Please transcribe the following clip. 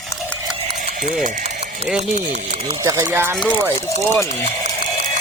โอเค เอ้นี่มีจักรยานด้วยทุกคน